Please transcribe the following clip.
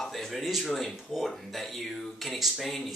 Up there, but it is really important that you can expand your